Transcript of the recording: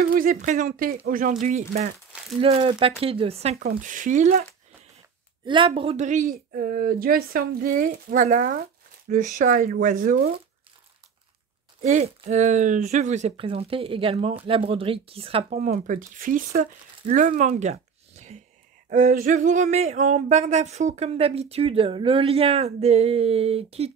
Je vous ai présenté aujourd'hui le paquet de 50 fils, la broderie Joy Sunday, voilà, le chat et l'oiseau. Et je vous ai présenté également la broderie qui sera pour mon petit-fils, le manga. Je vous remets en barre d'infos, comme d'habitude, le lien des kits.